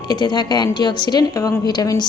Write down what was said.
এতে থাকা অ্যান্টিঅক্সিডেন্ট এবং ভিটামিন।